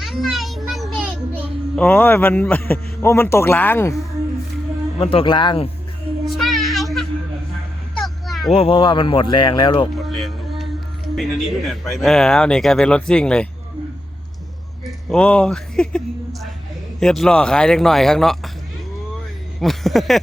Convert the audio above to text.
อะไรมันเบรกเบรก โอ้ยมัน โอ้มันตกราง มันตกราง ใช่ค่ะตกหลัง โอ้เพราะว่ามันหมดแรงแล้วลูก หมดแรงลูกเป็นอันนี้ด้วยเนี่ยไปไหม เออเอานี่กลายเป็นรถซิ่งเลย โอ้ เฮ็ดล้อขายเล็กหน่อยครับเนาะ โอ้ย